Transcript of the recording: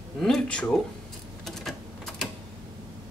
Neutral.